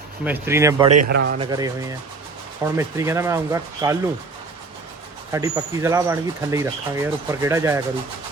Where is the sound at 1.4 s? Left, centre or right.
Centre.